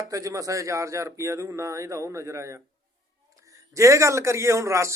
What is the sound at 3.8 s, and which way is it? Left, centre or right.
Speech, right.